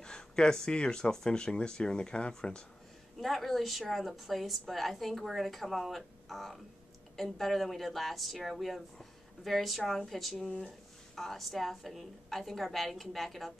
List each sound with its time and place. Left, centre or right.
0.0 s speech: centre
3.2 s a woman's voice: centre